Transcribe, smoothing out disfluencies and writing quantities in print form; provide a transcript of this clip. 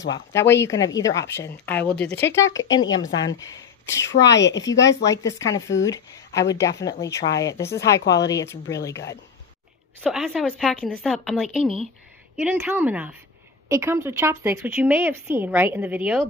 Well. That way you can have either option. I will do the TikTok and the Amazon. Try it. If you guys like this kind of food, I would definitely try it. This is high quality. It's really good. So as I was packing this up, I'm like, Amy, you didn't tell them enough. It comes with chopsticks, which you may have seen, right, in the video.